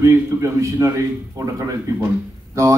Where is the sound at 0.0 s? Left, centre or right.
Right.